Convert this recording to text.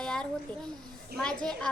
तयार होते. माझे.